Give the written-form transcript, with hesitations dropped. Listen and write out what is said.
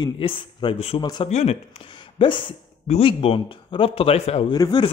S ribosomal subunit، بس ب weak bond، رابطه ضعيفة قوي. Reverse.